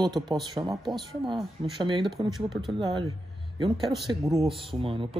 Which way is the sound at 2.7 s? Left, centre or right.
Centre.